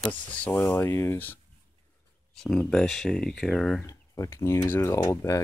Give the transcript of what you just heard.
That's the soil I use. Some of the best shit you could ever fucking use. It was an old bag.